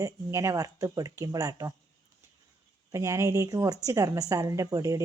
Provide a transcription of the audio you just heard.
ഇങ്ങനെ വറുത്ത് പൊടിക്കുമ്പോഴാട്ടോ. അപ്പം ഞാനതിലേക്ക് കുറച്ച് ഗരം മസാലേന്റെ പൊടി കൂടി.